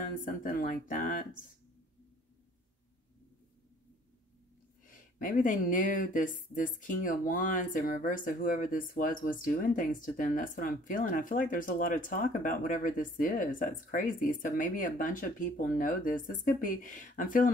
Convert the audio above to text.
Something like that. Maybe they knew this King of Wands in reverse, or whoever this was, was doing things to them. That's what I'm feeling. I feel like there's a lot of talk about whatever this is. That's crazy. So maybe a bunch of people know this. This could be, I'm feeling